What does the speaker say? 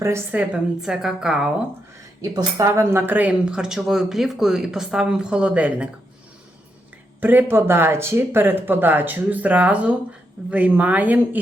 Присипемо це какао і поставимо, накриємо харчовою плівкою і поставимо в холодильник. При подачі, перед подачею зразу виймаємо і